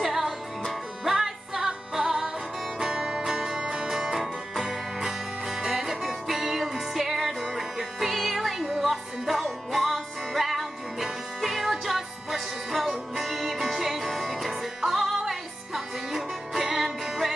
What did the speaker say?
Tell you you can rise above. And if you're feeling scared or if you're feeling lost and the ones around you make you feel just worse, just believe in change, because it always comes and you can be brave.